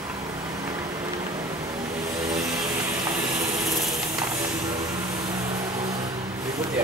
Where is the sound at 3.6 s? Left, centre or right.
Centre.